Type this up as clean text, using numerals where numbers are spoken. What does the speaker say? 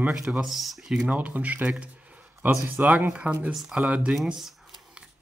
Möchte, was hier genau drin steckt. Was ich sagen kann, ist allerdings,